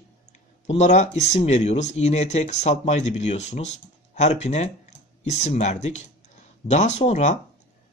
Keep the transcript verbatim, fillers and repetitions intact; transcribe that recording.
Bunlara isim veriyoruz. I N T kısaltmaydı biliyorsunuz. Her pine isim verdik. Daha sonra